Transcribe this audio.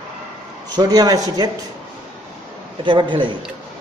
Sodium acetate, এটা এবার ঢেলে দিই।